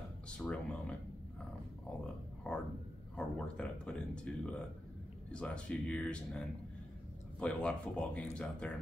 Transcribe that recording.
A surreal moment. All the hard, hard work that I put into these last few years, and then I played a lot of football games out there in